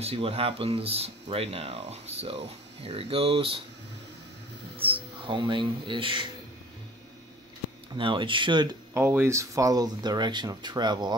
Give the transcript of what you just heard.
See what happens right now. So here it goes. It's homing-ish. Now it should always follow the direction of travel.